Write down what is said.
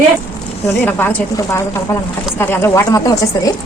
చూడండి, ఇలా బాగా చేతులతో బాగా కలపాలన్నమాట. పిసకాలి, అందులో వాటర్ మొత్తం వచ్చేస్తుంది.